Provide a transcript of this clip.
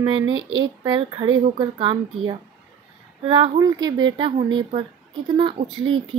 मैंने एक पैर खड़े होकर काम किया। राहुल के बेटा होने पर कितना उछली थी।